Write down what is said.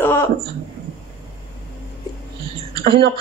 Hino.